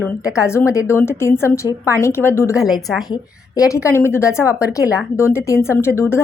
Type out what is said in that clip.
त्या काजूमध्ये 2 ते 3 चमचे पाणी किंवा दूध घालायचं आहे. या ठिकाणी मी दुधाचा वापर केला. 2 ते 3 चमचे दूध.